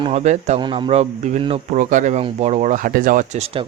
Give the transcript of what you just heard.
হবে তখন আমরা বিভিন্ন প্রকার এবং বড় বড় হাটে যাওয়ার চেষ্টা।